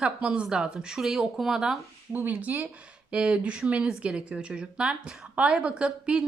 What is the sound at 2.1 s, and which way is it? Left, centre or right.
Speech, right.